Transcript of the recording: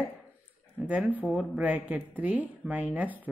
Then 4 bracket 3 minus.